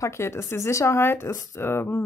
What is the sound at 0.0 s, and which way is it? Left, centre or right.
Speech, left.